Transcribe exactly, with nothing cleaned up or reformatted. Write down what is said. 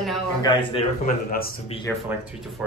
And guys, they recommended us to be here for like three to four.